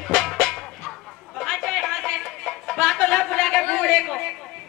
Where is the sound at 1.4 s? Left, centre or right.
Centre.